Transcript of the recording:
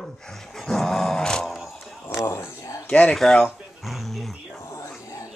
Oh. Oh, yeah. Get it, girl. Oh, yeah.